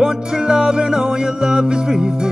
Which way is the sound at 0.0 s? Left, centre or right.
Centre.